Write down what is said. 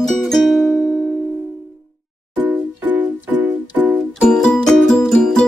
(no speech)